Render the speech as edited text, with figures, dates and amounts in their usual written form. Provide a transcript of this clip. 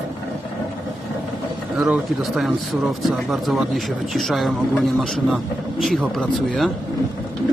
Rolki, dostając surowca, bardzo ładnie się wyciszają. Ogólnie maszyna cicho pracuje.